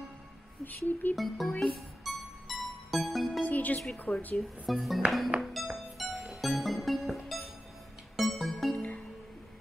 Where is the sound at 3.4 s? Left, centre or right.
Left.